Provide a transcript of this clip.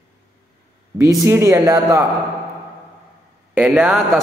BCD അല്ലാത്ത എല്ലാ.